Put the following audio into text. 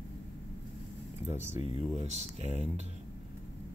That's the US end.